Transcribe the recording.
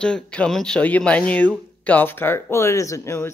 To come and show you my new golf cart. Well, it isn't new.